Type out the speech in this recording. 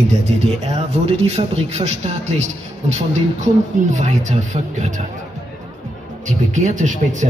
In der DDR wurde die Fabrik verstaatlicht und von den Kunden weiter vergöttert. Die begehrte Spezialität.